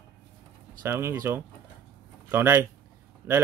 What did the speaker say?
Sau đó nhấn xuống. Còn đây.